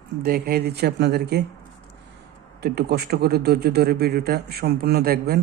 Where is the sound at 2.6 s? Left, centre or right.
Right.